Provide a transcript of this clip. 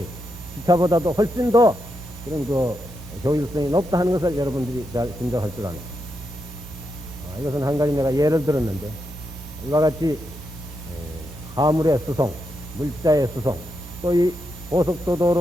기차보다도 훨씬 더 그런 그 효율성이 높다 하는 것을 여러분들이 잘 짐작할 줄 압니다. 이것은 한 가지 내가 예를 들었는데 이와 같이 화물의 수송, 물자의 수송, 또 이 고속도로.